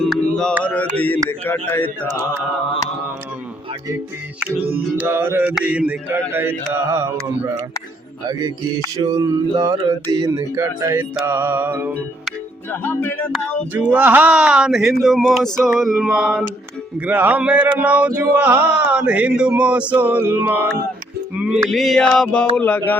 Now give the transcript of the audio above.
সুন্দর দিন কাটাইতাম, আগে কি সুন্দর দিন কাটাইতাম আমরা, আগে কি সুন্দর দিন কাটাইতাম। জুয়ান হিন্দু মুসলমান, গ্রামের নওজুয়ান হিন্দু মুসলমান মিলিয়া বাউলা গান।